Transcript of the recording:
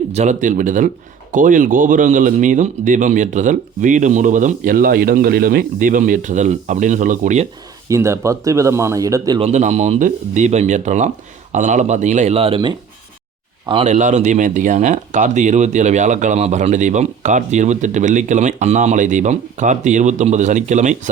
ஜலத்தில் விடுதல், கோயில் கோபுரங்களின் மீதும் தீபம் ஏற்றுதல், வீடு முழுவதும் எல்லா இடங்களிலுமே தீபம் ஏற்றுதல் அப்படின்னு சொல்லக்கூடிய இந்த 10 விதமான இடத்தில் வந்து நம்ம வந்து தீபம் ஏற்றலாம். அதனால் பார்த்தீங்களா எல்லாரும் தீபம் ஏற்றிக்காங்க. கார்த்திகை 27 வியாழக்கிழமை பரணி தீபம், கார்த்திகை 28 வெள்ளிக்கிழமை அண்ணாமலை தீபம், கார்த்திகை 29 சனிக்கிழமை.